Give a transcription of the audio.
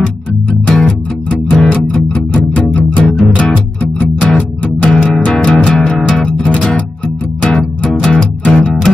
(no speech)